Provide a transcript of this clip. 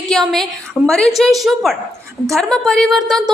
કે અમે મરી જઈશું પણ ધર્મ પરિવર્તન તો